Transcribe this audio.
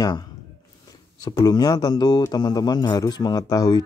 Sebelumnya tentu teman-teman harus mengetahui